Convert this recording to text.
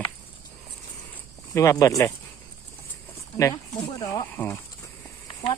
หรือว่าเบิดเลย อันเนี้ยบ่เบิดดอก อ๋อ วัด